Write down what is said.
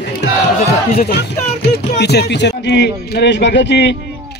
पीछे पीछे पीछे। जी नरेश भगत जी।